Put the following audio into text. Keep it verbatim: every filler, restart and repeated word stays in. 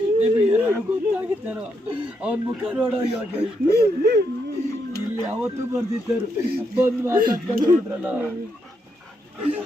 ನಿಮಗೆ ಏನಾರು ಗೊತ್ತಾಗಿತ್ತಾರೋ? ಅವನ ಮುಖ ನೋಡೋ ಯೋಗ್ಯ ಇಲ್ಲಿ ಯಾವತ್ತೂ ಬರ್ದಿದ್ದರು, ಬಂದು ಮಾತಾಡ್ಕೊಂಡು ಹೋದ್ರಲ್ಲ.